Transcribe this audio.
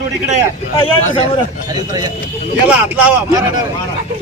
इकडे या. याला हात लावा मराठा.